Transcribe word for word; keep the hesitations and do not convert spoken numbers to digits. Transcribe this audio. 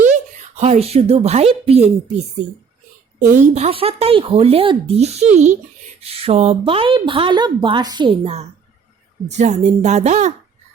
হয় শুধু ভাই পিএনপিসি। এই ভাষাটাই হলেও দিশি, সবাই ভালোবাসে না, জানেন দাদা।